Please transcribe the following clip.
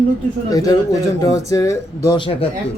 এটার ওজনটা হচ্ছে 1071।